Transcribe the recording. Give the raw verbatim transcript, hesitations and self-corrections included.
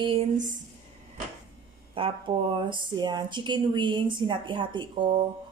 Beans. Tapos, yan, chicken wings, hinati-hati ko.